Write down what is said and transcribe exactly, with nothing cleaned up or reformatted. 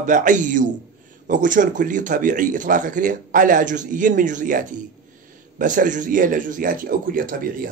طبيعي وكو شون كلي طبيعي إطلاق كريه على جزئي من جزئياته، بس الجزئية لجزئياته أو كلية طبيعية.